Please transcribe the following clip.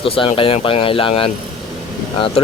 Tusan ang kanyang pangangailangan. Tuloy.